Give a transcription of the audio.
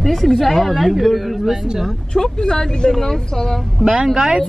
Neyse, güzel yerler görüyoruz bence. Çok güzel bir deneyim. Ben gayet